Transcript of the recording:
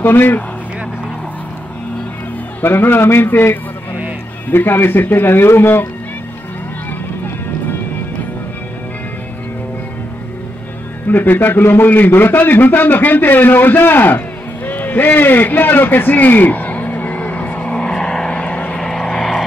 Tonel para nuevamente dejar esa estela de humo. Un espectáculo muy lindo. ¿Lo están disfrutando, gente de Nogoyá? Sí, claro que sí.